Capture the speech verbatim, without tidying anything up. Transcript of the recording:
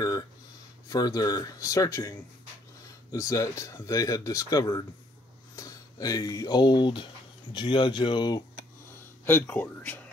Further searching is that they had discovered a old G I. Joe headquarters.